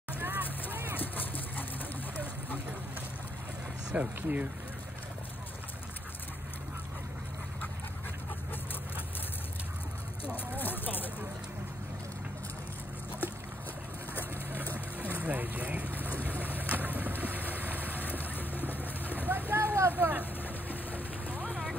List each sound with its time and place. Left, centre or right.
0.2 s boat: right
1.1 s dog: left
3.9 s speech: right
10.3 s a sound: left
15.1 s vehicle: right
18.0 s vehicle: left
19.0 s a sound: right
19.9 s vehicle: right
20.9 s vehicle: left